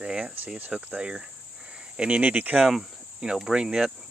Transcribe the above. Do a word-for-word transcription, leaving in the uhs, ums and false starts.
That, see, it's hooked there. And you need to come, you know, bring that.